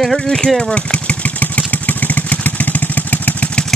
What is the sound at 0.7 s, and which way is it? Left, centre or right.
Vehicle, left.